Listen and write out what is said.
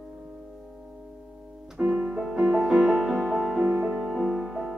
(no speech)